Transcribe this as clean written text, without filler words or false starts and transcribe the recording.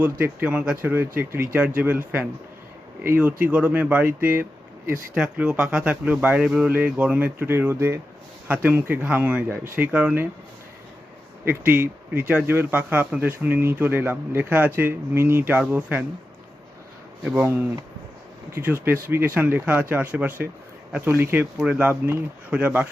বলতে একটি আমার কাছে রয়েছে একটি রিচার্জেবল ফ্যান। এই অতি গরমে বাড়িতে এসি থাকলেও পাখা থাকলেও বাইরে বেরোলে গরমের চোটে রোদে হাতে মুখে ঘাম হয়ে যায়। সেই কারণে একটি রিচার্জেবল পাখা আপনাদের সামনে নিয়ে চলে এলাম। লেখা আছে mini turbo fan এবং কিছু স্পেসিফিকেশান লেখা আছে আশেপাশে। এত লিখে পড়ে লাভ নেই, সোজা বাক্স।